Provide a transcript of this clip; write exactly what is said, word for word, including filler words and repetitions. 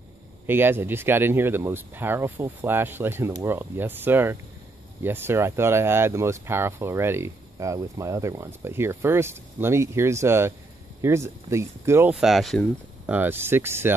Hey guys, I just got in here, the most powerful flashlight in the world. Yes, sir. Yes, sir. I thought I had the most powerful already uh, with my other ones. But here, first, let me, here's, uh, here's the good old-fashioned uh, six cell.